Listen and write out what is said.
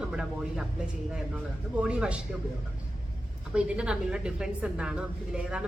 നമ്മുടെ ബോഡിയിൽ അപ്ലൈ ചെയ്യുക എന്നുള്ളതാണ് ബോഡി വാഷിന്റെ ഉപയോഗം. അപ്പോൾ ഇതിന്റെ തമ്മിലുള്ള ഡിഫറൻസ് എന്താണ്, നമുക്ക് ഇതിലേതാണ്